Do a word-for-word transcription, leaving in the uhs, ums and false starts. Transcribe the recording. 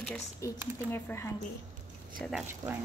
Just eat something if you're hungry. So that's going.